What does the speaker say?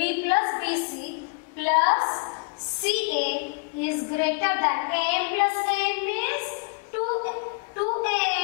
Plus BC plus CA is greater than AM plus AM means 2 2 AM.